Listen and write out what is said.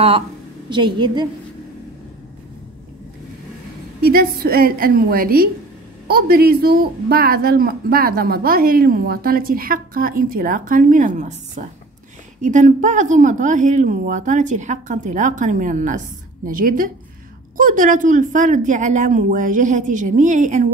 جيد. إذا السؤال الموالي: أبرز بعض مظاهر المواطنة الحقة انطلاقا من النص. إذا بعض مظاهر المواطنة الحقة انطلاقا من النص، نجد: قدرة الفرد على مواجهة جميع أنواع.